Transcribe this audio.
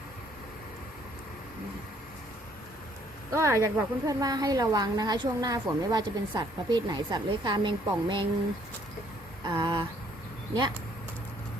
ก็อยากบอกเพื่อนๆว่าให้ระวังนะคะ ช่วงหน้าฝนไม่ว่าจะเป็นสัตว์ประเภทไหนสัตว์เลื้อยคลานแมงป่องแมง เนี้ย